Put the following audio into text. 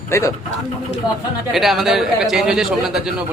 তাই তো? এটা আমাদের একটা চেঞ্জ হয়েছে সোমনাথদার জন্য।